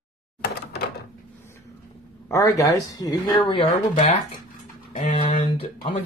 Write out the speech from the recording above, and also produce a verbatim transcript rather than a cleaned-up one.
Alright guys, here we are, we're back, and I'm gonna